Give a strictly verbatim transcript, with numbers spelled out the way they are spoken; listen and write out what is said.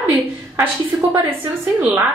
Acho que ficou parecendo, sei lá.